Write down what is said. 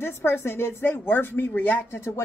This person, is they worth me reacting to what